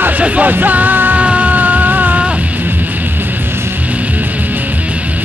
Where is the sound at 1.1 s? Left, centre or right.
Right.